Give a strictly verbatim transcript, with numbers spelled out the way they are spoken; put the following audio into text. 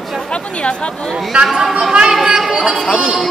사 분이야, 사 분. 남성부 화이트 고등부.